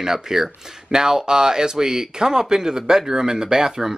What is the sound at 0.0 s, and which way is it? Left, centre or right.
Speech, centre.